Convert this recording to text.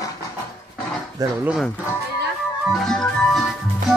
Del volumen.